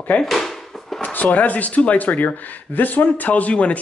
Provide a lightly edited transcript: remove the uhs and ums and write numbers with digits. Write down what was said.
Okay? So it has these two lights right here. This one tells you when it's